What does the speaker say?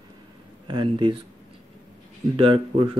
And this dark portion.